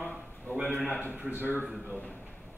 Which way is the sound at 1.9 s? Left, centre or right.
Left.